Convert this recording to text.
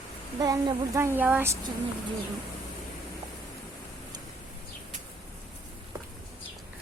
Ben de buradan yavaşça gidiyorum.